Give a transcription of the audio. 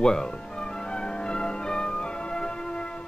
World.